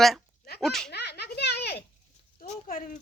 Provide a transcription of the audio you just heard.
ઉઠ. તો કરવી.